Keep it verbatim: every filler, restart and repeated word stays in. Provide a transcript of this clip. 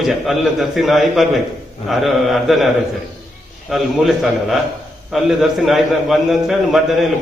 ಪೂಜೆ ಅಲ್ಲಿ ದರ್ಶನ ಆಗಿ ಬರ್ಬೇಕು. ಅರ ಅರ್ಧನಾರೀಶ್ವರಿ ಅಲ್ಲಿ ಮೂಲೆ ಸ್ಥಾನ ಅಲ್ಲ, ಅಲ್ಲಿ ದರ್ಶನ ಆಯ್ತು ಬಂದ ನಂತರ ಅಲ್ಲಿ ಮಧ್ಯಾಹ್ನ ಇಲ್ಲಿ.